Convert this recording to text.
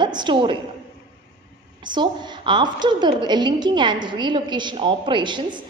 Store ചെയ്യുന്നത്. So after the linking and relocation operations,